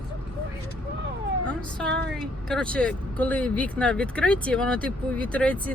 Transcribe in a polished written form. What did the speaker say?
I'm sorry. Коротше, коли вікна відкриті, воно типу вітрець.